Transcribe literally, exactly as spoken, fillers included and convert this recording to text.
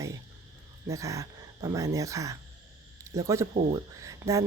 นะคะ ประมาณนี้ค่ะ แล้วก็จะโผล่ด้าน